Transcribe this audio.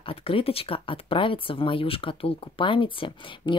Открыточка отправится в мою шкатулку памяти. Мне